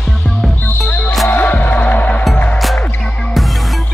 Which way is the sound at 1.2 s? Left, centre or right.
Left.